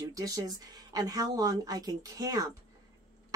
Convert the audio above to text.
Do dishes, and how long I can camp.